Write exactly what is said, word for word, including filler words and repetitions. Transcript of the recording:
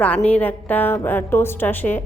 প্রাণের একটা টোস্ট আসে।